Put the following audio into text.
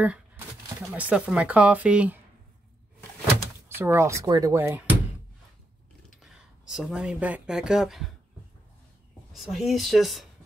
Got my stuff for my coffee. So we're all squared away. So let me back up. So he's just